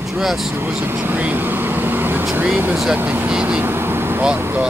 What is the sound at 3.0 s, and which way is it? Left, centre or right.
Speech, right.